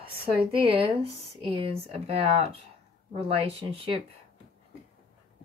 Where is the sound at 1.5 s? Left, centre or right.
Right.